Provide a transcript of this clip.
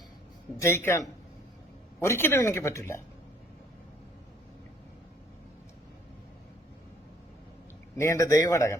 ജയിക്കാൻ ഒരിക്കലും എനിക്ക് പറ്റില്ല. നീ എന്റെ ദൈവടകം.